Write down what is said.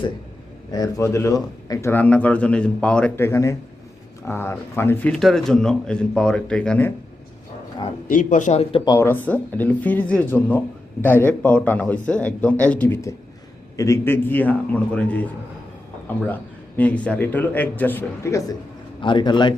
এরপর দিল একটা রান্না করার জন্য এই যে পাওয়ার একটা এখানে, আর পানি ফিল্টারের জন্য এই যে পাওয়ার একটা এখানে, আর এই পাশে আরেকটা পাওয়ার আছে, এটা হলো ফ্রিজের জন্য ডাইরেক্ট পাওয়ার টানা হয়েছে একদম এইচডিবিতে। এদিক দিয়ে গিয়ে মনে করেন যে আমরা নিয়ে গেছি। আর এটা হলো অ্যাডজাস্ট ফ্যান, ঠিক আছে। আর এটা লাইট।